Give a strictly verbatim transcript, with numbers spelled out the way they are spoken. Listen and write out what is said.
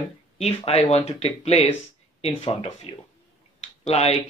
If I want to take place in front of you, like.